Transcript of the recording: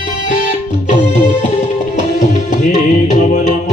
હે કવર.